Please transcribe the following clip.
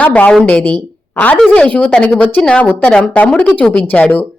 బావుండేది. ఆదిశేషు తనకి వచ్చిన ఉత్తరం తమ్ముడికి చూపించాడు.